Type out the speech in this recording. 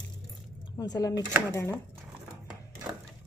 ಒಂದು ಸಲ ಮಿಕ್ಸ್ ಮಾಡೋಣ.